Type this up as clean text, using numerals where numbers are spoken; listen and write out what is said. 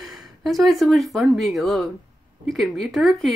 That's why it's so much fun being alone. You can be a turkey.